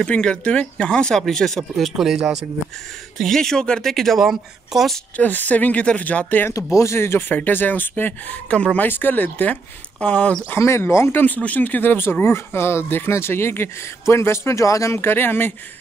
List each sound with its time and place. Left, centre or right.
0.0 s speech: centre
3.2 s speech: centre
5.1 s speech: left
6.5 s speech: left; by 10.3 s centre
10.6 s speech: left
15.0 s speech: left